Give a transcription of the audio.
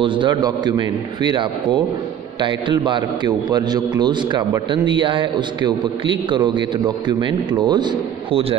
The document. फिर आपको title bar के ऊपर जो क्लोज का बटन दिया है उसके ऊपर क्लिक करोगे तो डॉक्यूमेंट क्लोज हो जाए।